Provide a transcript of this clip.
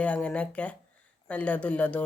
അങ്ങനെയൊക്കെ നല്ലതുള്ളതും.